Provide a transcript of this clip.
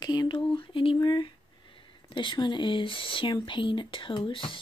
Candle anymore. This one is Champagne Toast.